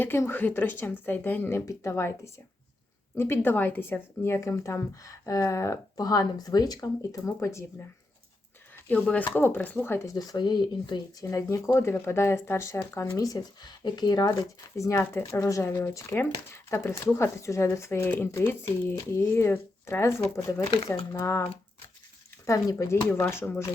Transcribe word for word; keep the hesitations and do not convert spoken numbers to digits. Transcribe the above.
Ніяким хитрощам в цей день не піддавайтеся. Не піддавайтеся ніяким там е, поганим звичкам і тому подібне. І обов'язково прислухайтесь до своєї інтуїції. На дні колоди випадає старший аркан місяць, який радить зняти рожеві очки та прислухатись уже до своєї інтуїції і трезво подивитися на певні події у вашому житті.